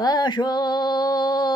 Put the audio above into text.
Пошел.